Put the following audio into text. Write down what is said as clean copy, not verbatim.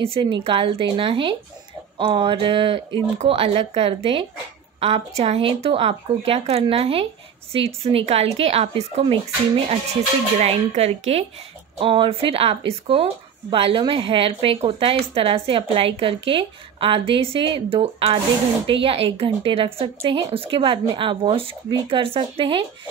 इसे निकाल देना है और इनको अलग कर दें। आप चाहें तो आपको क्या करना है, सीड्स निकाल के आप इसको मिक्सी में अच्छे से ग्राइंड करके और फिर आप इसको बालों में हेयर पैक होता है इस तरह से अप्लाई करके आधे घंटे या 1 घंटे रख सकते हैं। उसके बाद में आप वॉश भी कर सकते हैं।